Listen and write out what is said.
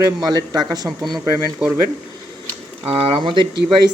মালের টাকা সম্পূর্ণ পেমেন্ট করবেন। আর আমাদের ডিভাইস।